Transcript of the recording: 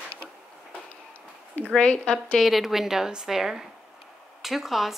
Great updated windows there. Two closets.